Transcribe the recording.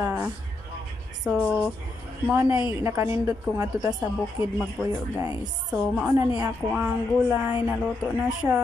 So mao nay nakanindot ko nga ta sa bukid magpuyo, guys. So mao na ni ako ang gulay, naluto na siya.